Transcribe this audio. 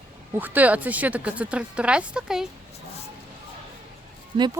Ух ти, а це що таке? Це тракторець такий? Не.